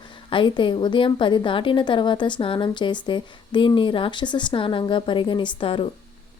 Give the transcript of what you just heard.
అయితే ఉదయం 10 దాటిన తర్వాత స్నానం చేస్తే దీన్ని రాక్షస స్నానంగా పరిగణిస్తారు.